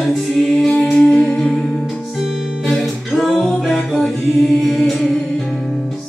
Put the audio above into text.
Tears that can roll back all the years.